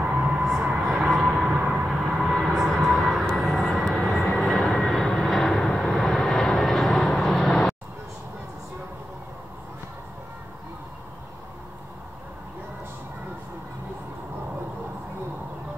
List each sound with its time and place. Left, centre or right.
0.0 s music: centre
0.7 s a sound: centre
2.3 s vehicle: centre